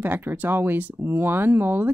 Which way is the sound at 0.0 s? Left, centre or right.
Right.